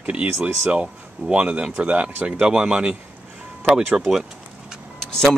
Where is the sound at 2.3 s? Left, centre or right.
Centre.